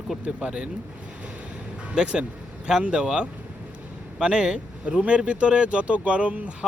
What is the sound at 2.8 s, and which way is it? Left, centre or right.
Speech, centre.